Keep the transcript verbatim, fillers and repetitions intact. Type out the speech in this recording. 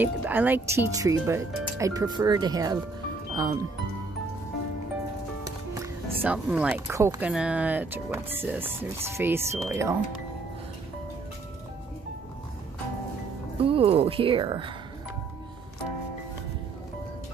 I like tea tree, but I'd prefer to have um, something like coconut, or what's this? There's face oil. Ooh, here.